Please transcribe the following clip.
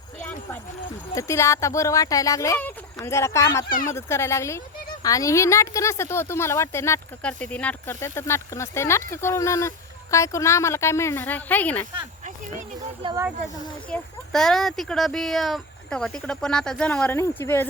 तर तिला आता बरं वाटायला लागले आणि जरा कामात पण मदत करायला लागली. आणि ही नाटकं नसतात हो, तुम्हाला वाटतंय नाटकं करते ती, नाटकं करते, तर नाटकं नसते. नाटकं करून आणि काय करून आम्हाला काय मिळणार आहे, हाय की नाही? तर तिकडं बी तेव्हा तिकडं पण आता जनावर न्यायची वेळ.